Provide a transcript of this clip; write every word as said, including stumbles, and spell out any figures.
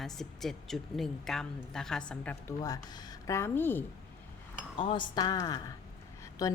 สิบเจ็ดจุดหนึ่ง กรัมนะคะสำหรับตัว Lamy All Star ตัว